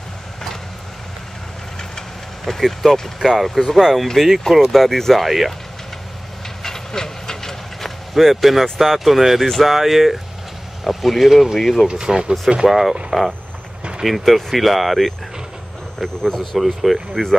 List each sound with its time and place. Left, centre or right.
1.8 s vehicle: centre
3.2 s speech: centre
6.6 s vehicle: centre
8.1 s speech: centre
11.9 s speech: right
12.6 s speech: centre
13.1 s speech: centre
16.0 s speech: centre
16.3 s speech: centre